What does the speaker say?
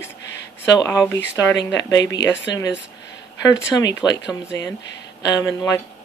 So I'll be starting that baby as soon as her tummy plate comes in. And like